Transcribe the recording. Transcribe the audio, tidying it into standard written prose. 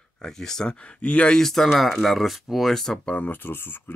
Aquí está. Y ahí está la respuesta para nuestro suscriptor.